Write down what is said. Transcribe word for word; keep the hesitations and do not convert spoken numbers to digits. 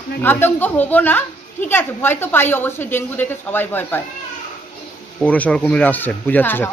আতঙ্ক হবো না, ঠিক আছে, ভয় তো পাই অবশ্যই, ডেঙ্গু দেখে সবাই ভয় পায়। পৌরসভার কর্মীরা আসছে, বুঝাচ্ছে সব। হ্যাঁ।